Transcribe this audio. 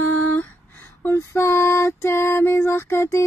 ולפת מזרח.